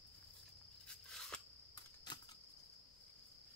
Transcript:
(no speech)